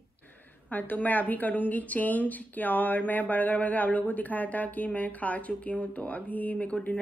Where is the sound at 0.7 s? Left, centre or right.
Left.